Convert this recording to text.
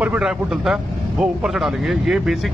ऊपर भी dry fruit डलता है, वो ऊपर से डालेंगे। ये बेसिक।